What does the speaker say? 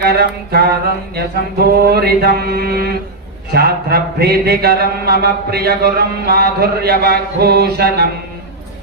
కరం కారుణ్య సంపూరితం శాస్త్రప్రీతికరం మమ ప్రియగురుం మాధుర్యవాగ్భూషణం.